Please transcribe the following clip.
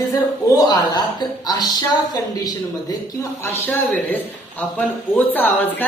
जर ओ आला तर अशा कंडिशन मध्ये किंवा अशा वेळेस आपण ओचा आवाज काय?